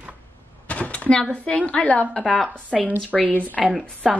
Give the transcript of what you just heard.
Now the thing I love about Sainsbury's